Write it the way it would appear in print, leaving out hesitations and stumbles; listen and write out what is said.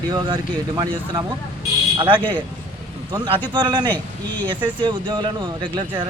DO గారికి demand చేస్తున్నాము. అలాగే అతి త్వరలోనే ఈ ఎస్ఎస్ఏ ఉద్యోగులను రెగ్యులర్ చేయాలి.